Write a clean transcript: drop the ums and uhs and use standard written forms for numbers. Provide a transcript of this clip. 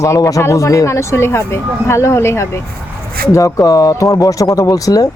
ভালোবাসা বুঝবে। মানুষ হলেই হবে, ভালো হলেই হবে। যাক, তোমার বয়সটা কত বলছিলে?